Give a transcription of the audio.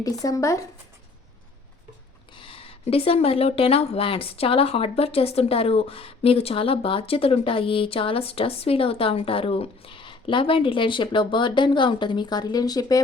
డిసెంబర్లో 10 of wands. చాలా hard work చేస్తుంటారు. మీకు చాలా బాధ్యతలు ఉంటాయి. చాలా స్ట్రెస్ ఫీల్ అవుతూ ఉంటారు. లవ్ అండ్ రిలేషన్షిప్లో బర్డన్గా ఉంటుంది మీకు. ఆ రిలేషన్షిపే.